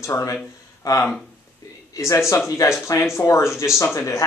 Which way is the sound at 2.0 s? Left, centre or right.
Left.